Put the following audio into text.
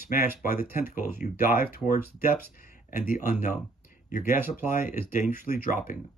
Smashed by the tentacles, you dive towards the depths and the unknown. Your gas supply is dangerously dropping.